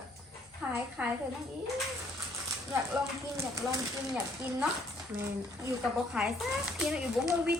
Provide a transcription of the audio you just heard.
ขายขายเถอะน้องอิ๋วอยากลองกินอยากลองกินอยากกินเนาะ แม่น อยู่กับบ่ขายสักทีเนาะอยู่บ่ฮู้วิ